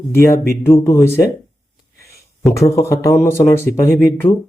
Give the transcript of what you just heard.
দিয়া বিদ্ৰোহটো হৈছে 1857 চনৰ চিপাহী বিদ্ৰোহ।